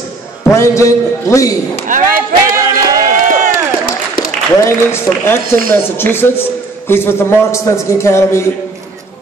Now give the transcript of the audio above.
Brandon Lee. All right, Brandon! Brandon's from Acton, Massachusetts. He's with the Marks Fencing Academy.